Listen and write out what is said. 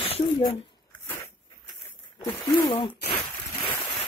Еще я купила.